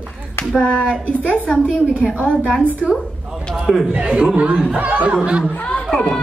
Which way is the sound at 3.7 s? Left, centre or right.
Centre.